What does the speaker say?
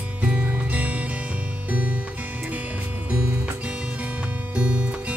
Here we go.